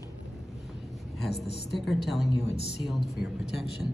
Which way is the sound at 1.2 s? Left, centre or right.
Left.